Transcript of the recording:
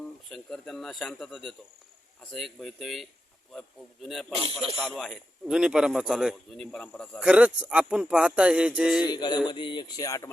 शंकर त्यांना शांतता देतो, असं एक भैतवे जुन्या परंपरा चालू आहेत. जुनी परंपरा चालू आहे. हो, जुनी परंपरा चालू. खरंच आपण पाहता हे जे गळ्यामध्ये 108.